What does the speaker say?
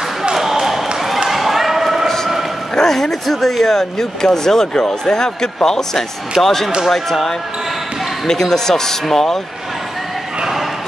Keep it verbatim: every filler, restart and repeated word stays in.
I gotta hand it to the uh, new Godzilla girls. They have good ball sense, dodging at the right time, making themselves small.